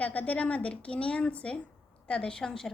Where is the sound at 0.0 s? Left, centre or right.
Left.